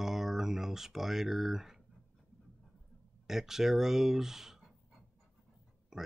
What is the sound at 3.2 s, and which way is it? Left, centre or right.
Speech, centre.